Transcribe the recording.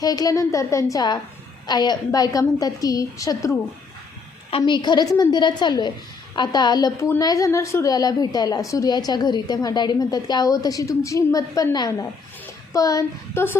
हे ऐकल्यानंतर त्यांच्या बायका म्हणतात की शत्रू, आम्ही खरंच मंदिरात चाललो आहे, आता लपू नाही जाणार सूर्याला भेटायला, सूर्याच्या घरी. तेव्हा डॅडी म्हणतात की अहो, तशी तुमची हिंमत पण नाही होणार, पण तो.